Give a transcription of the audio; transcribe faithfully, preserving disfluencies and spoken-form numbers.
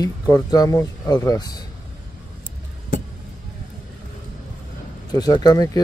Y cortamos al ras. Entonces acá me queda.